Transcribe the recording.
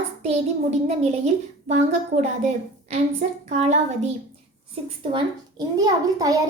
தேதி முடிந்த நிலையில் வாங்கக்கூடாது. ஆன்சர் காலாவதி. சிக்ஸ்த் ஒன், இந்தியாவில் தயாரிக்கப்பட்ட.